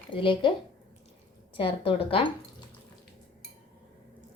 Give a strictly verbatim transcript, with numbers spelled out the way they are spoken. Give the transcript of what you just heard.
ഇതിലേക്ക് ചേർത്ത് കൊടുക്കാം.